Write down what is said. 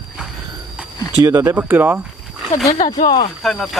Chỉ có tới bất cứ đó. Thật đến là cho.